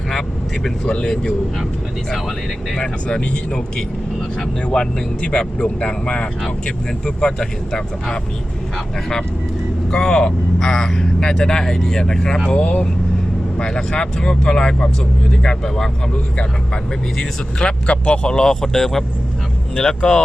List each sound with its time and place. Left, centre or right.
0.1 s speech: centre
0.9 s speech: left
2.7 s speech: left
9.9 s speech: centre
12.5 s speech: left
17.2 s speech: left
19.7 s speech: left